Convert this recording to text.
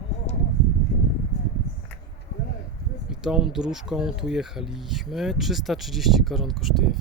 I tą dróżką tu jechaliśmy. 330 koron kosztuje.